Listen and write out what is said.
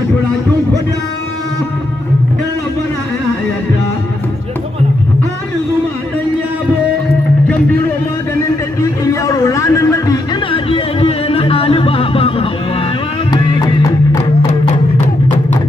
Turakin ƙuda in rabana ya yadda. Ali Zuma ɗan yabo, biro maganin da ƙiƙin yaro ranar naɗi ina jiye jiye na Ali Baban Hawa.